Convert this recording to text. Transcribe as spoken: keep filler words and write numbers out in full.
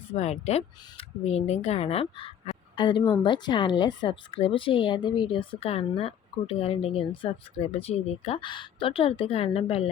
ആയിട്ട് വീണ്ടും കാണാം. അതിനു മുമ്പ് ചാനൽ സബ്സ്ക്രൈബ് ചെയ്യാതെ വീഡിയോസ് കാണുന്ന കൂട്ടുകാരുണ്ടെങ്കിൽ ഒന്ന് സബ്സ്ക്രൈബ് ചെയ്തേക്കുക. തൊട്ടടുത്ത് കാണുന്ന ബെൽ.